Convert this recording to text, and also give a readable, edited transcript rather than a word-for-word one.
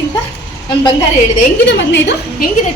ಅಂತ ನನ್ನ ಬಂಗಾರ ಹೇಳಿದೆ. ಹೆಂಗಿದೆ ಮಗನೇ ಇದು? ಹೆಂಗಿದೆ?